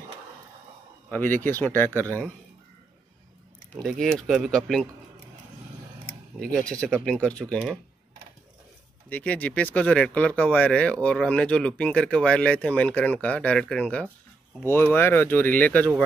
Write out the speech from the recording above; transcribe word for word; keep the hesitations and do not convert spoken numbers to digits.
अभी देखिए इसमें टैग कर रहे हैं। देखिए इसको अभी कपलिंग, देखिए अच्छे से कपलिंग कर चुके हैं। देखिए G P S का जो रेड कलर का वायर है और हमने जो लूपिंग करके वायर लाए थे मेन करंट का, डायरेक्ट करंट का, वो वायर और जो रिले का जो।